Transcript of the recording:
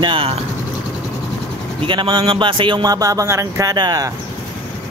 Na. Di ka na mangangamba sa iyong mahabang arangkada.